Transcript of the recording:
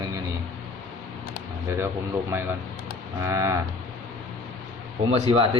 อยู่นี่ เดี๋ยวผมลบใหม่ก่อน ผมว่าสิวาด